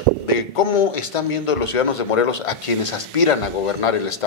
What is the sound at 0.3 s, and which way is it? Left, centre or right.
A man's voice, left.